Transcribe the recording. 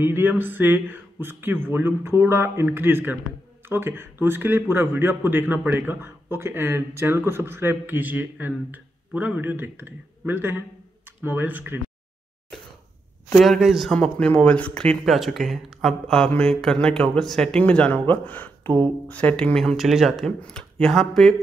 Medium से उसकी volume थोड़ा इंक्रीज़ कर पाएँ। ओके, तो उसके लिए पूरा वीडियो आपको देखना पड़ेगा। Okay, and channel को सब्सक्राइब कीजिए एंड पूरा वीडियो देखते रहिए। मिलते हैं मोबाइल स्क्रीन। तो यार गाइज, हम अपने मोबाइल स्क्रीन पे आ चुके हैं। अब हमें करना क्या होगा, सेटिंग में जाना होगा। तो सेटिंग में हम चले जाते हैं। यहाँ पे।